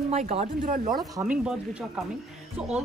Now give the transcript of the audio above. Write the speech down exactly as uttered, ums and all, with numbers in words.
In my garden there are a lot of hummingbirds which are coming. So all